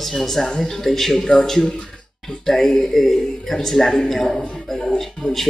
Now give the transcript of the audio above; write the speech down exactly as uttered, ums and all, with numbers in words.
Związany, tutaj się urodził, tutaj kancelarię miał mój.